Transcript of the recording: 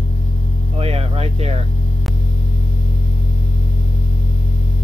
Oh yeah, right there.